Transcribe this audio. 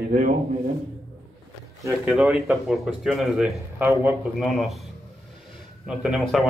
Video, miren, ya quedó ahorita por cuestiones de agua, pues no tenemos agua.